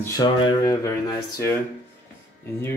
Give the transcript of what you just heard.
Shower area, very nice too. And here